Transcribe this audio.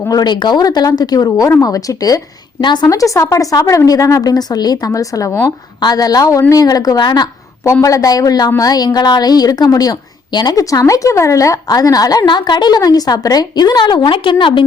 உங்களுடைய கௌரவத்தெல்லாம் தூக்கி ஒரு ஓரமா வச்சுட்டு நான் சமைச்ச சாப்பாடு சாப்பிட வேண்டியதானே அப்படின்னு சொல்லி தமிழ் சொல்லவும், அதெல்லாம் ஒன்றும் எங்களுக்கு வேணாம், பொம்பளை தயவு இல்லாம எங்களாலையும் இருக்க முடியும், எனக்கு சமைக்க வரல, அதனால நான் கடையில வாங்கி சாப்பிட்றேன், இதனால உனக்கு என்ன அப்படின்னு.